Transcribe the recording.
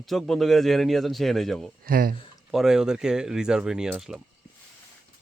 চোখ বন্ধ করে যেখানে নিয়ে যান সেখানে যাব। হ্যাঁ। পরে ওদেরকে রিজার্ভে নিয়ে আসলাম।